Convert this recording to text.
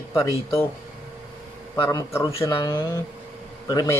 Pa rito para magkaroon siya ng primera.